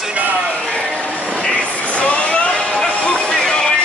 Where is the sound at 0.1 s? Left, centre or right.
Right.